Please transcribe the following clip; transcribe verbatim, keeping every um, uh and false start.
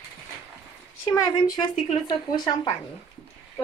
Și mai avem și o sticluță cu șampanie.